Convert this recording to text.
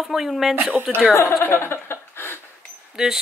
Miljoen mensen op de deurmat kom. Dus.